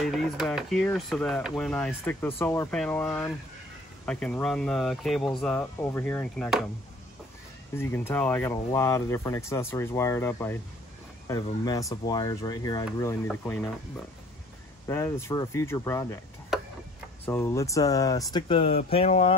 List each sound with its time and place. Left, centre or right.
0.0 s speech: centre
7.7 s speech: centre
14.9 s speech: centre
16.5 s tick-tock: centre
17.3 s speech: centre
18.9 s a sound: left